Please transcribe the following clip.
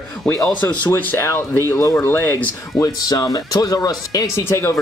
We also switched out the lower legs with some Toys R Us NXT TakeOver.